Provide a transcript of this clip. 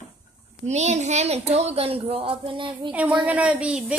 Me and him and Toby gonna grow up and everything. And we're gonna be big.